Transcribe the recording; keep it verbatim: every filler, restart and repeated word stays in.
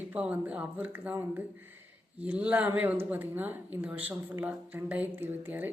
கண்டிப்பாக வந்து அவருக்கு தான் வந்து எல்லாமே வந்து பார்த்திங்கன்னா இந்த வருஷம் ஃபுல்லாக ரெண்டாயிரத்தி இருபத்தி ஆறு.